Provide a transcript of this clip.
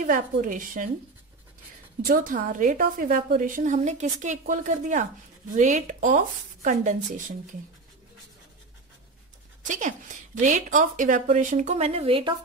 Evaporation जो था, rate of evaporation हमने किसके इक्वल कर दिया, rate of condensation के। ठीक है, rate of evaporation को मैंने रेट ऑफ